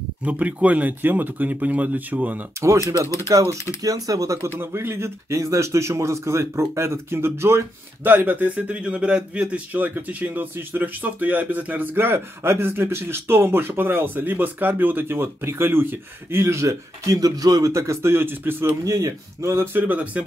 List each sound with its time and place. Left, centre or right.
0.2 s speech: right
3.3 s speech: right
3.8 s speech: right
4.6 s speech: right
8.0 s speech: right
18.9 s speech: right
19.5 s speech: right
19.8 s speech: right